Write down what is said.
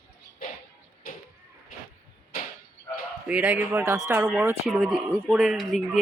তো এর আগের বার গাছটা আরো বড় ছিল উপরের দিক দিয়ে।